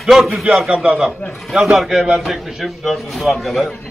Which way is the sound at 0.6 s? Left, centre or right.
Centre.